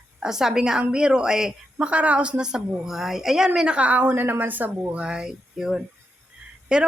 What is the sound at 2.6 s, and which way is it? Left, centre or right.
A woman's voice, centre.